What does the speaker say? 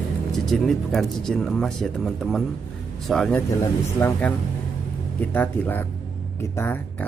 Cincin ini bukan cincin emas ya teman-teman. Soalnya dalam Islam kan kita.